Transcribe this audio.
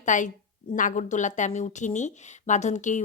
তাই নাগরদোলাতে আমি উঠিনি, বাঁধনকেই।